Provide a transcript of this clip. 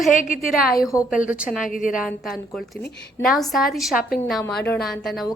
ಹೇಗಿದ್ದೀರಾ? I hope ಎಲ್ಲರೂ ಚೆನ್ನಾಗಿದ್ದೀರಾ ಅಂತ ಅಂದ್ಕೊಳ್ತೀನಿ. ನಾವು ಸಾರಿ ಶಾಪಿಂಗ್ ನಾವು ಮಾಡೋಣ ಅಂತ ನಾವು.